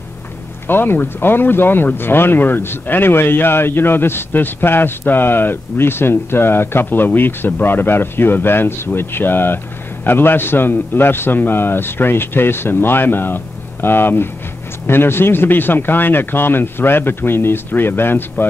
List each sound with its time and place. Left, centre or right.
0.7 s speech: left